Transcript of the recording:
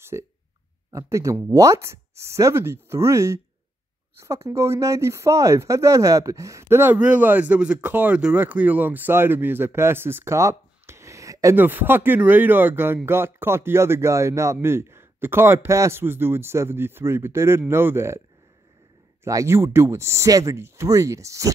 I'm thinking, what? 73? It's fucking going 95. How'd that happen? Then I realized there was a car directly alongside of me as I passed this cop. And the fucking radar gun caught the other guy and not me. The car I passed was doing 73, but they didn't know that. Like, you were doing 73 in a